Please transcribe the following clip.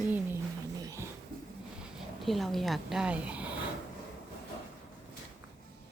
นี่นี่นี่นี่ ที่เราอยากได้